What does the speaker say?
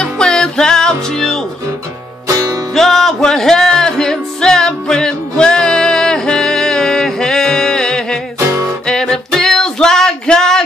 Without you. Go ahead in separate ways, and it feels like I